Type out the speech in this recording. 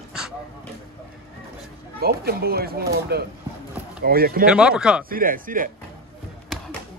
Both them boys warmed up. Oh, yeah. Come on. Hit him uppercut. See that. See that.